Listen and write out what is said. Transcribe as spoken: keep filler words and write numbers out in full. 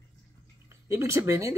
Ibig sabihin, hindi.